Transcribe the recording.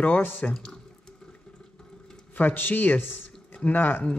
Grossa, fatias